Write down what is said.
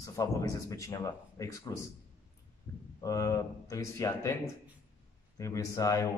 Să favorizezi pe cineva, exclus. Trebuie să fii atent, trebuie să ai o